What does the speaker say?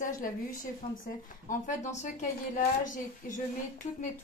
Ça, je l'avais eu chez Fancy. En fait, dans ce cahier-là, je mets toutes mes